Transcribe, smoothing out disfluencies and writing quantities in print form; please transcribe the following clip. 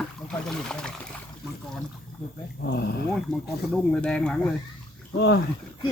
มังกรจะหลุดไหม มังกร หลุดไหม โอ้ยมังกรสะดุ้งเลยแดงหลังเลย โอ้ย